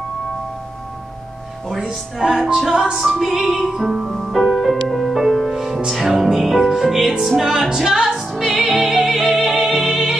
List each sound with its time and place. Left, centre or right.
1.8 s music: centre
2.7 s music: centre
3.0 s music: centre